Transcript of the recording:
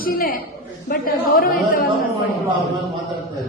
ಖುಷಿನೇ, ಬಟ್ ಗೌರವಯುತವಾಗಿ ನಡ್ಕೊಳ್ಳಿ. ಮಾತಾಡ್ತಾ.